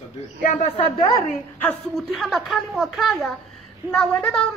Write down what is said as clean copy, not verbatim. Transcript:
Ye ambassadeur hasubuti hamba kalima ukaya, na wende ba